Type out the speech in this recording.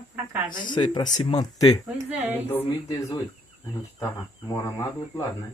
Pra casa. Sei, para se manter. Pois é. Em 2018, a gente tava morando lá do outro lado, né?